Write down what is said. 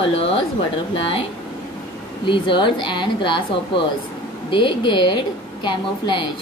Colors, butterfly, lizards and grasshoppers. They get camouflage.